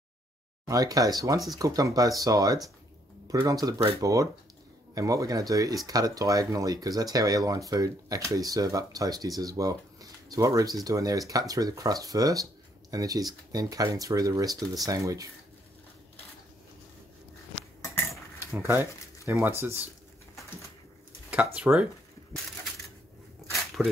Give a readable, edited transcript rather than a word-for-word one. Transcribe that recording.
Okay, so once it's cooked on both sides, put it onto the breadboard, and what we're going to do is cut it diagonally, because that's how airline food actually serve up toasties as well. So what Rubes is doing there is cutting through the crust first, and then she's then cutting through the rest of the sandwich. Okay, then once it's cut through, put it